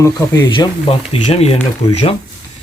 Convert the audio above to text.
Bunu kapayacağım, bantlayacağım, yerine koyacağım.